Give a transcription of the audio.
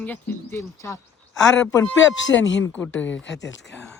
घेतलेले तीन चार. अरे पण पेप्सी आणि हिन कुठं खात्यात का?